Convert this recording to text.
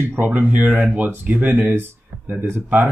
Problem here, and what's given is that there's a